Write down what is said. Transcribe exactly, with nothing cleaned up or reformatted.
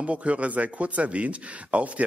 Hamburg-Hörer sei kurz erwähnt, auf der